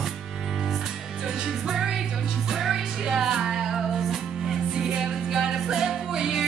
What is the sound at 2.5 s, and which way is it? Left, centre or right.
Music, centre.